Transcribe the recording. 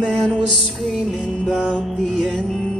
Man was screaming about the end.